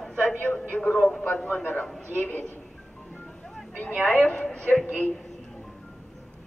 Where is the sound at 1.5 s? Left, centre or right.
Left.